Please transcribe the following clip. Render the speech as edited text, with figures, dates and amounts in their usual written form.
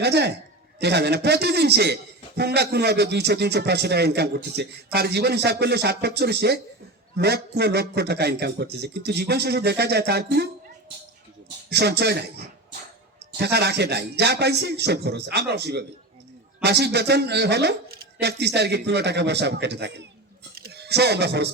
যায়? দেখা যায় না। প্রতিদিন সে কোনো না কোনোভাবে 200, 300, 500 টাকা ইনকাম করতেছে। তার জীবন হিসাব করলে 60 বছরে সে লক্ষ লক্ষ টাকা ইনকাম করতেছে, কিন্তু জীবন শেষে দেখা যায় তার কোনো সঞ্চয় নাই, টাকা রাখে নাই, যা পাইছে সব খরচ। আমরাও সেভাবে মাসিক বেতন হলো 31 তারিখে কোনো টাকা পয়সা কেটে থাকে না, সব আমরা খরচ।